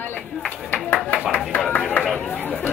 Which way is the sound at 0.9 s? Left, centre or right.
Left.